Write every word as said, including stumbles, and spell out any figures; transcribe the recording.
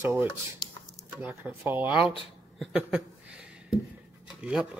So it's not gonna fall out. Yep.